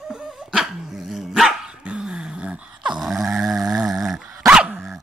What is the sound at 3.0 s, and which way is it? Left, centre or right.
Dog, centre.